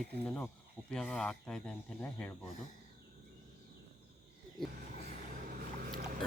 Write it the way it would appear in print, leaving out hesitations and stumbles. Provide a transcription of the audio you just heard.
ರೀತಿಯಿಂದನೂ ಉಪಯೋಗ ಆಗ್ತಾಯಿದೆ ಅಂತಲೇ ಹೇಳ್ಬೋದು.